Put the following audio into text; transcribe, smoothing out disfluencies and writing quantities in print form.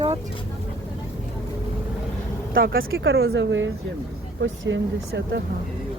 Так, а скільки розовые? 70. По 70, ага.